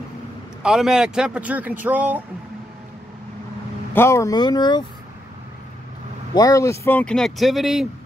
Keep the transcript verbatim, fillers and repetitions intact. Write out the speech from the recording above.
Automatic temperature control, power moonroof, wireless phone connectivity.